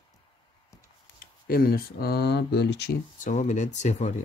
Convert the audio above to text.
B minus A böl 2 cavab elədir C variantı.